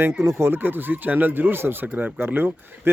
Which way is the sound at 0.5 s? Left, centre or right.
Right.